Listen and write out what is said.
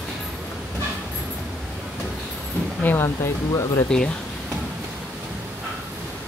Ini lantai 2 berarti ya.